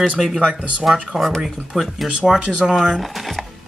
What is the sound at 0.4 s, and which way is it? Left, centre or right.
Speech, right.